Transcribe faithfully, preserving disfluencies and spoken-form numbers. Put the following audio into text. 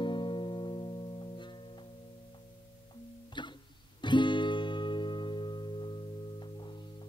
(no speech)